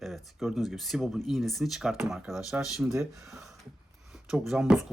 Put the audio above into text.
Evet, gördüğünüz gibi Sibob'un iğnesini çıkarttım arkadaşlar. Şimdi çok güzel muz.